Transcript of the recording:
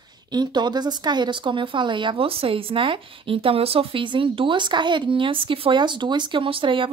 Em todas as carreiras, como eu falei a vocês, né? Então, eu só fiz em duas carreirinhas, que foi as duas que eu mostrei a